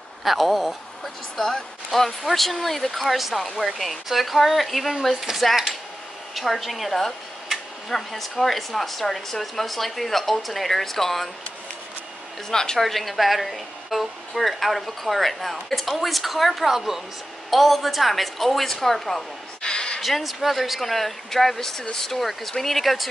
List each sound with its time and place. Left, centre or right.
0.2 s a woman's voice: centre
12.4 s a woman's voice: centre
12.8 s a woman's voice: centre
19.6 s a sound: left
20.0 s a woman's voice: centre